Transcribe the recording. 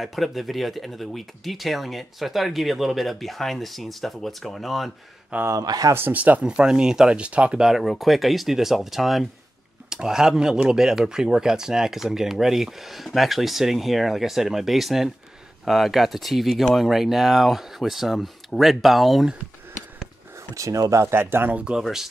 I put up the video at the end of the week detailing it, so I thought I'd give you a little bit of behind the scenes stuff of what's going on. I have some stuff in front of me. I thought I'd just talk about it real quick. I used to do this all the time. I have a little bit of a pre-workout snack because I'm getting ready. I'm actually sitting here, like I said, in my basement. Got the TV going right now with some Redbone, which you know about that Donald Glover.